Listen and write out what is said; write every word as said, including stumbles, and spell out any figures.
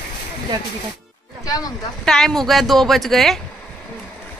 जाके दिखा। क्या मांगता? टाइम हो गया, दो बज गए।